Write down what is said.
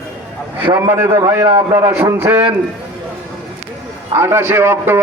সম্মানিত ভাইরা, আপনারা শুনছেন, 28শে অক্টোবর।